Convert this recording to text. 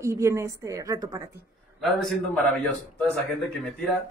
Y viene este reto para ti. La verdad me siento maravilloso. Toda esa gente que me tira.